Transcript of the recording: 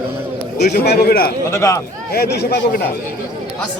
200 পাইবো কিনা? কত? এ 200 পাইবো কিনা?